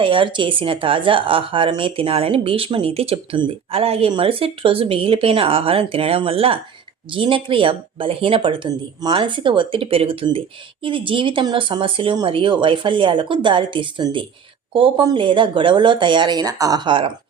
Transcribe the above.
తయారు చేసిన తాజా ఆహారమే తినాలని భీష్మ నీతి చెబుతుంది. అలాగే మరుసటి రోజు మిగిలిపోయిన ఆహారం తినడం వల్ల జీర్ణక్రియ బలహీనపడుతుంది, మానసిక ఒత్తిడి పెరుగుతుంది. ఇది జీవితంలో సమస్యలు మరియు వైఫల్యాలకు దారితీస్తుంది. కోపం లేదా గొడవలో తయారైన ఆహారం.